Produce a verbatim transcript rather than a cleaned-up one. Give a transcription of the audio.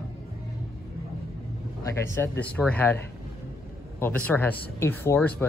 Like I said, this store had, well, this store has eight floors, but